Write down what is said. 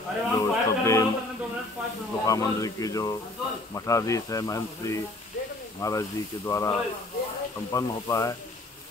जो श्रद्धेय गुफा मंदिर के जो मठाधीश है महंत श्री महाराज जी के द्वारा संपन्न होता है।